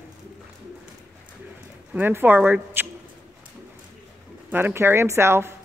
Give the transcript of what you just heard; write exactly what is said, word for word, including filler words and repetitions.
And then forward. Let him carry himself.